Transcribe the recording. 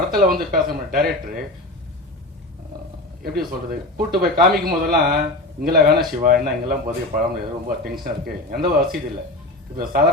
படத்தில் வந்து பேச முடியும். டைரக்டரு எப்படி சொல்கிறது, கூட்டு போய் காமிக்கும் போதெல்லாம் இங்கெல்லாம் வேணாம் சிவா, என்ன இங்கெல்லாம் போது படம் முடியாது, ரொம்ப டென்ஷனாக இருக்குது, எந்த வசதி இல்லை. இப்போ சாதாரண.